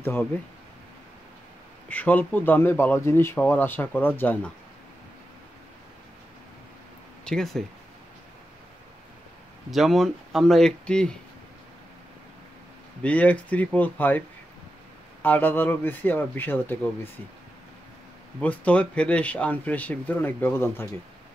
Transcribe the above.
হবে। স্বল্প দামে ভালো জিনিস পাওয়ার আশা করা যায় না, ঠিক আছে? যেমন আমরা একটি BX 555 8,000ও বেশি, আবার 20,000 টাকাও বেশি। বুঝতে হবে ফ্রেশ আনফ্রেশের ভিতরে অনেক ব্যবধান থাকে।